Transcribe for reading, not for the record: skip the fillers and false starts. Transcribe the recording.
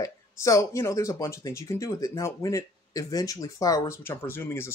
So, you know, there's a bunch of things you can do with it. Now, when it eventually flowers, which I'm presuming is a